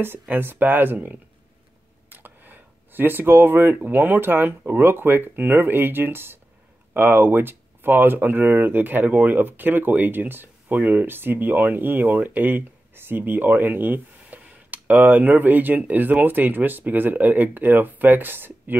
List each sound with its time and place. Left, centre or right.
0.0 s speech: right